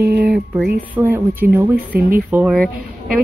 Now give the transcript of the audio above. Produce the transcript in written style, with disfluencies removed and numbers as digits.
Bracelet, which you know we've seen before. Every